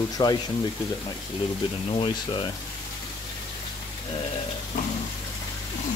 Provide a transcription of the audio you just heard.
Filtration, because it makes a little bit of noise, so.